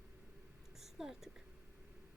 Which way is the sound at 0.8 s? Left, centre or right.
Centre.